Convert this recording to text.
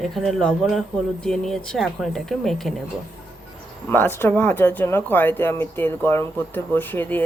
এখানে লবণ আর হলুদ দিয়ে নিয়েছি, এখন এটাকে মেখে নেব। মাছটা ভাজার জন্য কড়াইতে আমি তেল গরম করতে বসিয়ে দিয়ে।